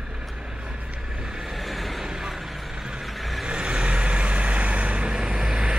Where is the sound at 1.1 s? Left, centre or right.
Centre.